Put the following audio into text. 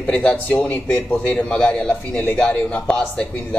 Interpretazioni per poter magari alla fine legare una pasta e quindi.